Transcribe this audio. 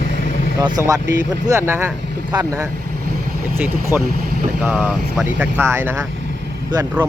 ก็สวัสดีเพื่อนๆนะฮะทุกท่านนะฮะ FC ทุกคนแล้วก็สวัสดีทักทายนะฮะเพื่อนร่วม